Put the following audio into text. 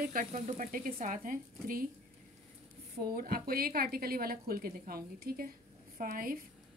Cutwork दुपट्टे के साथ हैं। 3, 4, आपको एक आर्टिकल ही वाला खोल के दिखाऊंगी, ठीक है। 5।